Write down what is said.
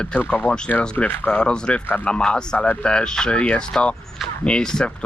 Tylko wyłącznie rozgrywka, rozrywka dla mas, ale też jest to miejsce, w